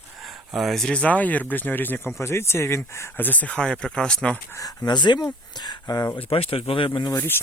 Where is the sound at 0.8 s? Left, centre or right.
Centre; by 2.1 s left.